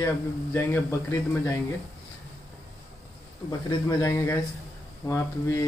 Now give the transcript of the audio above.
अब जाएंगे बकरीद में जाएंगे, बकरीद में जाएंगे गाइस। वहाँ पे भी।